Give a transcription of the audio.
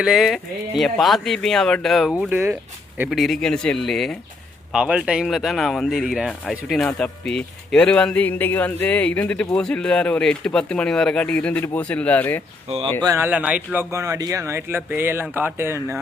நீங்கள் பார்த்திப்பீங்க அவர்கிட்ட வீடு எப்படி இருக்குன்னு சொல்லி. பகல் டைமில் தான் நான் வந்து இருக்கிறேன். அது சுட்டி நான் தப்பி இவர் வந்து இன்றைக்கு வந்து இருந்துட்டு போக சொல்லுறாரு. ஒரு 8-10 மணி வரை காட்டி இருந்துட்டு போக சொல்லுறாரு. ஓ, அப்போ நல்லா நைட் லாக்டவுன் அடிக்க நைட்டில் பேயெல்லாம் காட்டு.